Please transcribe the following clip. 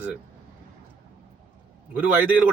ഒരു വൈദികന്.